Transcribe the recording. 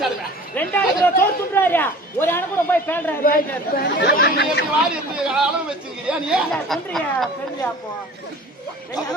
ரெண்டாயிரம் ரூபாய் சோறு துண்டுறாரு, ஒரு அணை கூட போய் பேடுறாரு. நீ எப்படி வாரி எப்படி அளவு வச்சிருக்கிறியா நீ? இல்ல துன்றியா தெரியலையா அப்போ?